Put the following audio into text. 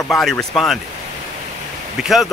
Body responded. Because the